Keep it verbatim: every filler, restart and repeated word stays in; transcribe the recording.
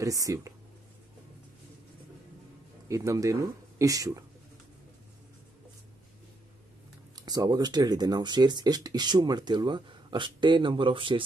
Received. ಇದು ನಮ್ದೇನು? Issued. So ಅವಾಗಷ್ಟೇ ಹೇಳಿದ್ದೆ, ನಾವು ಶೇರ್ಸ್ ಎಷ್ಟು ಇಶ್ಯೂ ಮಾಡ್ತೀವಲ್ವಾ, ಅಷ್ಟೇ number of shares.